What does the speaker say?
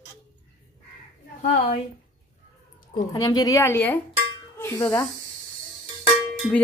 हाय. आणि आमची रिया आली आहे, ही बघा.